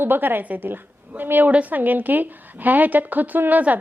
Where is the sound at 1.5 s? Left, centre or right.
Right.